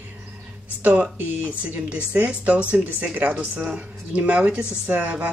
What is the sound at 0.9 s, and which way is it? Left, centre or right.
Speech, right.